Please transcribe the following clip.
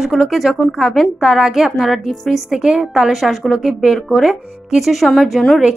গুলোকে যখন খাবেন তার আগে আপনারা ডিপ ফ্রিজ থেকে তালের শাঁসগুলোকে বের করে কিছু সময়ের জন্য রেখে।